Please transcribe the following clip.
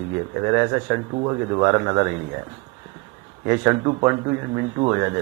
फिर ऐसा शंटू हुआ कि दोबारा नज़र ही नहीं आया। ये शंटू पंटू या मिंटू हो जाते।